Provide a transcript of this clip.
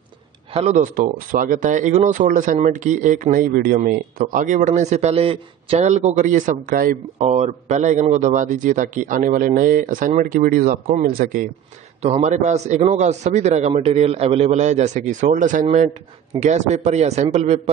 Hello दोस्तों, स्वागत है इग्नू सोल्ड असाइनमेंट की एक नई वीडियो में। तो आगे बढ़ने से पहले चैनल को करिए सब्सक्राइब और बेल आइकन को दबा दीजिए ताकि आने वाले नए असाइनमेंट की वीडियोस आपको मिल सके। तो हमारे पास इग्नू का सभी तरह का मटेरियल अवेलेबल है, जैसे कि sold assignment, gas paper या सैम्पल पेपर।